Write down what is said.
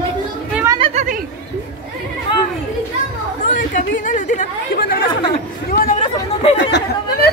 Mi mano está así. Mami, todo el camino le tiene. Giovanna, abrázame. Giovanna, abrázame. No me dejes, no me dejes.